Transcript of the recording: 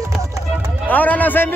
Ahora los invito.